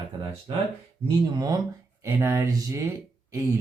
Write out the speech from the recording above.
Arkadaşlar, minimum enerji.